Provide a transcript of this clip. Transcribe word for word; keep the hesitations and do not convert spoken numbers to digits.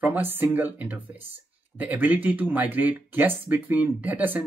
from a single interface. The ability to migrate guests between data centers.